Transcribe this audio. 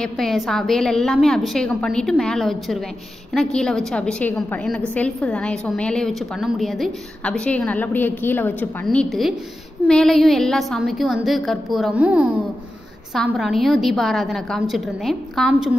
எப்போ வேலை எல்லாமே அபிஷேகம் பண்ணிவிட்டு மேலே வச்சுருவேன். ஏன்னா கீழே வச்சு அபிஷேகம் எனக்கு செல்ஃபு தானே, ஸோ மேலே வச்சு பண்ண முடியாது. அபிஷேகம் நல்லபடியாக கீழே வச்சு பண்ணிவிட்டு மேலேயும் எல்லா சாமிக்கும் வந்து கற்பூரமும் சாம்பிராணியும் தீபாராதனை காமிச்சிட்டு இருந்தேன். காமிச்சு.